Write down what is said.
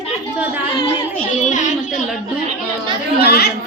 So ಅದಾದಮೇಲೆ ಜೋಡಿ ಮತ್ತು ಲಡ್ಡು.